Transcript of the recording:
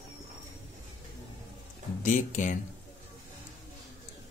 They can.